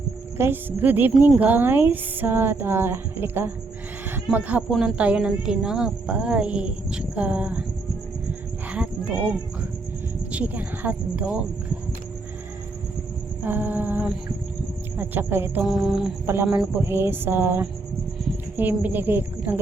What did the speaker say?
Guys, good evening, guys. At halika, maghapunan tayo ng tinapay, tsaka hotdog, chicken hotdog. At saka itong palaman ko is yung binigay ng.